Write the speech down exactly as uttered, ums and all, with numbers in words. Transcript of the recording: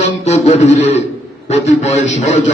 অত্যন্ত গভীরে কতিপয় ষড়যন্ত্র।